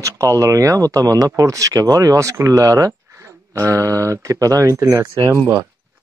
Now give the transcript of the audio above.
Ochiq qoldirilgan. Bu tomonda форточка bor. Yoz kunlari tepadan ventilyatsiya ham bor.